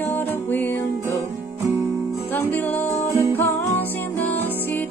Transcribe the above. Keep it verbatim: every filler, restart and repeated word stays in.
The window, down below the cars in the city.